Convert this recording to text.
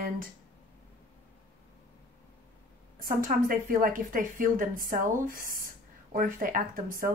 And sometimes they feel like if they feel themselves or if they act themselves,